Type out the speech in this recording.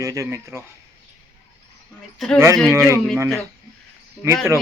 જોજો મિત્રો. મિત્રો. જોજો. ગરમી વળી ગઈ મને. મિત્રો. મિત્રો.